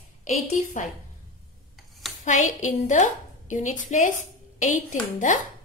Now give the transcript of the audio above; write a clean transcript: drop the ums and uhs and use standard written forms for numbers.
85. 5 in the units place, 8 in the